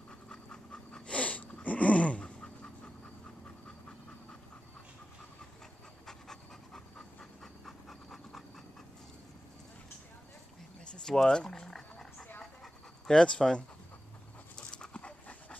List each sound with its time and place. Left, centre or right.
0.3 s pant: left
1.2 s a sound: left
6.0 s pant: centre
7.6 s pant: centre
10.9 s a sound: centre
13.0 s speech: left
14.5 s dog: left